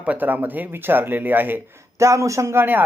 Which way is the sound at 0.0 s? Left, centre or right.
Right.